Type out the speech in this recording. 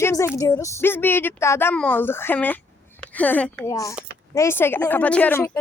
Bize gidiyoruz. Biz büyüdük de adam mı olduk hemen? Ya. Neyse, kapatıyorum.